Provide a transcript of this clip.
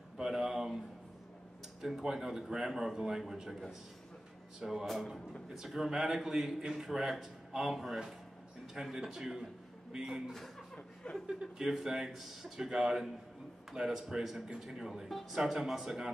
But didn't quite know the grammar of the language, I guess. So it's a grammatically incorrect Amharic intended to mean give thanks to God and let us praise him continually. Satamasagana.